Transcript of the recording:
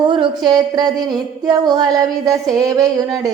ಕುರುಕ್ಷೇತ್ರದಿ ನಿತ್ಯವೂ ಹಲವಿಧ ಸೇವೆಯು.